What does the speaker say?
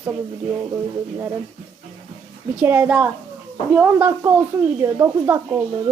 Kısa bir video oldu, özür dilerim. Bir kere daha. Bir 10 dakika olsun video. 9 dakika oldu.